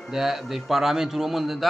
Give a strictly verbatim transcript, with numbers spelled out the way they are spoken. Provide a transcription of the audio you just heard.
De, deci Parlamentul Român, da.